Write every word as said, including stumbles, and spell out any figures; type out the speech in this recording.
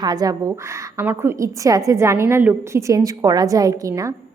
সাজাবো, আমার খুব ইচ্ছে আছে, জানি না লক্ষ্মী চেঞ্জ করা যায় কি না।